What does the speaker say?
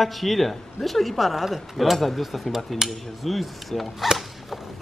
Gatilha. Deixa aí parada. Graças a Deus tá sem bateria. Jesus do céu.